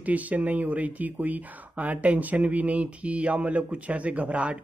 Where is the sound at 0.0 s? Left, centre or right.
Right.